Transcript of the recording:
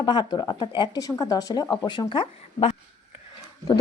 72, অর্থাৎ একটি সংখ্যা 10 হলে অপর সংখ্যা। তো।